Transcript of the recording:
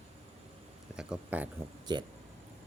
แล้วก็867